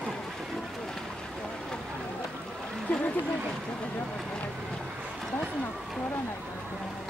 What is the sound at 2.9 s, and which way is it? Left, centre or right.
Speech, left.